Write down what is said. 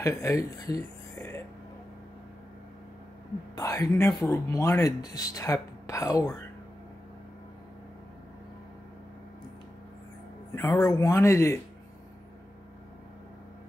I never wanted this type of power. Never wanted it.